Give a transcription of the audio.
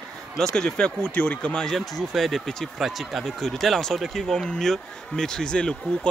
Lorsque je fais cours théoriquement, j'aime toujours faire des petites pratiques avec eux, de telle en sorte qu'ils vont mieux maîtriser le cours.